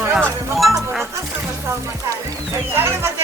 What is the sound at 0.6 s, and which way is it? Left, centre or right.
Music, centre.